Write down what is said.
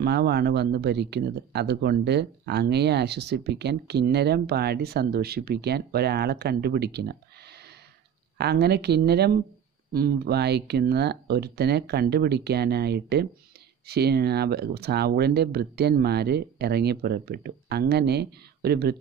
വന്ന് ഭരിക്കുന്നത്. അതുകൊണ്ട് അങ്ങയെ ആശ്വസിപ്പിക്കാൻ കിന്നരം പാടി സന്തോഷിപ്പിക്കാൻ ഒരാളെ കണ്ടുപിടിക്കണം. അങ്ങനെ കിന്നരം വായിക്കുന്ന ഒരുത്തനെ കണ്ടുപിടിക്കാനായിട്ട് സാവൂളിന്റെ ഭൃത്യന്മാർ ഇറങ്ങി പുറപ്പെട്ടു. അങ്ങനെ ഒരു